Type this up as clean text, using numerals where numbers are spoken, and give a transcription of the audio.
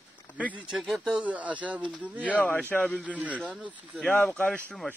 Bizi çekip de aşağı bildirmiyor. Yok, aşağı bildirmiyor. Pişman olsun sen. Ya karıştırma.